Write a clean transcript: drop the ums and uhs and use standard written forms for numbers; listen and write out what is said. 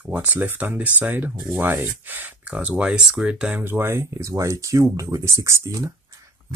What's left on this side? Y. Because y squared times y is y cubed with the 16.